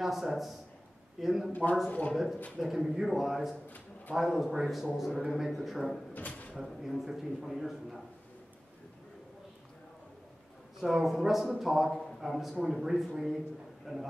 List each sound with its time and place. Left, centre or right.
0.0 s a man's voice: centre
1.5 s speech: left
2.6 s a man's voice: centre
6.1 s drawer open or close: left
6.5 s a man's voice: centre
10.8 s a man's voice: centre